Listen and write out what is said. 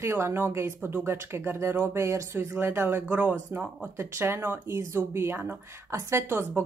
Krila noge ispod dugačke garderobe jer su izgledale grozno, otečeno i izubijano, a sve to zbog